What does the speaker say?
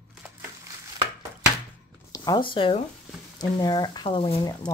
Also, in their Halloween